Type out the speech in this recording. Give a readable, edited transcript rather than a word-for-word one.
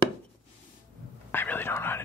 I really don't know how to